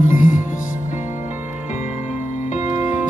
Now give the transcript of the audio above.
Leaves.